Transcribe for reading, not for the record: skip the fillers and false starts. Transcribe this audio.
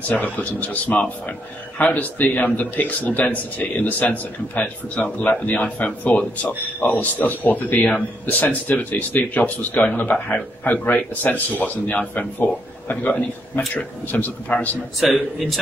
That's ever put into a smartphone. How does the pixel density in the sensor compare to, for example, that in the iPhone 4, or the sensitivity? Steve Jobs was going on about how great the sensor was in the iPhone 4. Have you got any metric in terms of comparison? So in